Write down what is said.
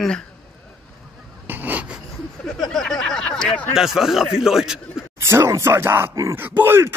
Das war Raffi Lloyd. Zu uns Soldaten, brüllt!